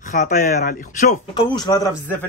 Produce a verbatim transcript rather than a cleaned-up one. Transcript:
خطيرة الاخوان. شوف، ما نقووش الهضرة بزاف.